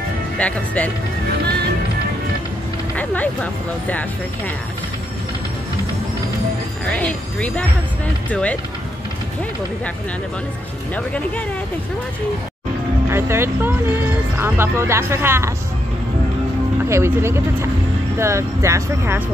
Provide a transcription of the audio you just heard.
Back up spin. Come on. I like Buffalo Dash for Cash. All right, 3 backup spins. Do it. Okay, we'll be back with another bonus because you know we're gonna get it. Thanks for watching. Our third bonus on Buffalo Dash for Cash. Okay, we didn't get the Dash for Cash.